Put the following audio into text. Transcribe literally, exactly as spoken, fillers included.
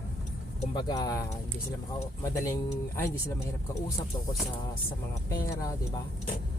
Kumbaga, hindi sila maka, madaling, ay, hindi sila mahirap kausap tungkol sa sa mga pera, 'di ba?